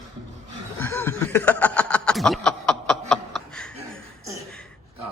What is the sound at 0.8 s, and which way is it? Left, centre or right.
Snicker, centre.